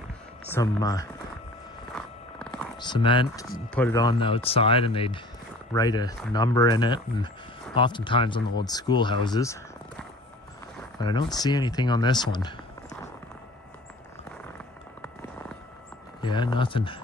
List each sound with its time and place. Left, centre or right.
0.5 s speech: centre
2.0 s zipper: centre
3.7 s speech: centre
16.2 s speech: centre